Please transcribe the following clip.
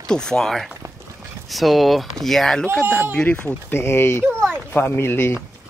Too far. So yeah, look at that beautiful day, family.